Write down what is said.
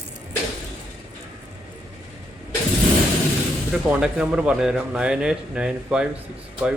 ഇവിടെ contact number പറഞ്ഞുതരാം, 989565.